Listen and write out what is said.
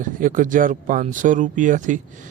1500 રૂપિયાથી.